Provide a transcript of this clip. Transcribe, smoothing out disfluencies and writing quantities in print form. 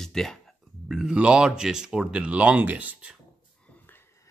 The largest or the longest.